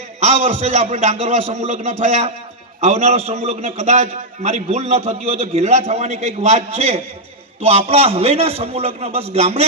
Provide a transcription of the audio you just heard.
આ વર્ષે જ આપણે ડાંગરવા સમૂહ લગ્ન થયા. આવનારો સમૂહ લગ્ન કદાચ મારી ભૂલ ન થતી હોય તો ઘેલડા થવાની કંઈક વાત છે. તો આપણા હવેના સમૂહ લગ્ન બસ ગામડે.